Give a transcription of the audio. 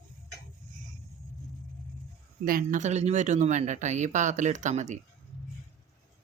ഇത് എണ്ണ തെളിഞ്ഞ് വരുമൊന്നും വേണ്ട കേട്ടോ, ഈ പാകത്തിലെടുത്താൽ മതി.